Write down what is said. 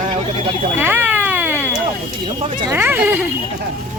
হ্যাঁ। হ্যাঁ।